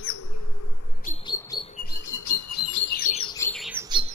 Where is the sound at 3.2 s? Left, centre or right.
Centre.